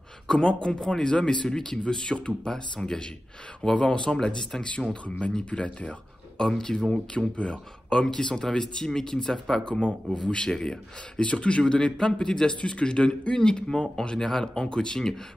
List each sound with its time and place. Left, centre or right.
0.3 s speech: left
5.4 s speech: left
12.5 s speech: left